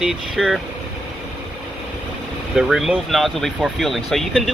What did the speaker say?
Feature the remove nozzle before fueling. So you can do